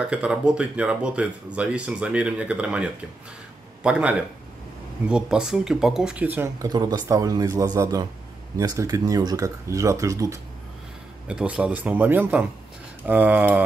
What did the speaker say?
Как это работает, не работает, зависим, замерим некоторые монетки. Погнали! Вот посылки, упаковки эти, которые доставлены из Lazada. Несколько дней уже как лежат и ждут этого сладостного момента.